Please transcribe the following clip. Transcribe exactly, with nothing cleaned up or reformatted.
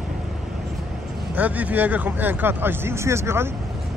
هذه فيها لكم un quatre H D. واش فيها سبيغ هذه؟